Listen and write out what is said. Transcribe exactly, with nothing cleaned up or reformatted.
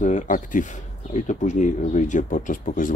Active. I to później wyjdzie podczas pokazywania.